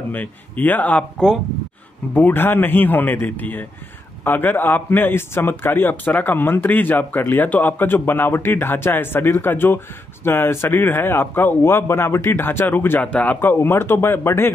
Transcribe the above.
में यह आपको बूढ़ा नहीं होने देती है। अगर आपने इस चमत्कारी अप्सरा का मंत्र ही जाप कर लिया तो आपका जो बनावटी ढांचा है, शरीर का जो शरीर है आपका, वह बनावटी ढांचा रुक जाता है। आपका उम्र तो बढ़ेगा।